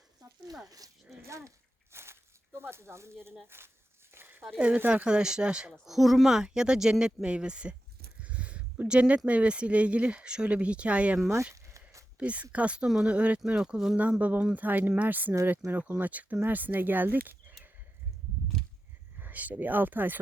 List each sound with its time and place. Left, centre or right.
1.1 s a sound: right
3.4 s speech: right
4.5 s speech: right
5.8 s speech: centre; by 11.2 s right
11.5 s a sound: right
12.2 s speech: right
13.6 s speech: centre
13.9 s speech: right
19.2 s speech: right